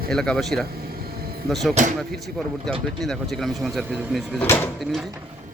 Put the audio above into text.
এলাকাবাসীরা। দর্শক, আমরা ফিরছি পরবর্তী আপডেট নিয়ে। দেখা হচ্ছে গ্রামীণ সমাচার ফেসবুক নিউজ পেজের পরবর্তী নিউজে।